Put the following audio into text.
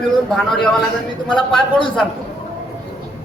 मिळून भानावर यावं लागेल. मी तुम्हाला पाय पडून सांगतो.